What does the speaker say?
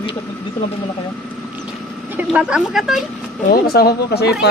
Dito lang po muna kayo. Masama ka, Toy. Oo, kasama po kasi.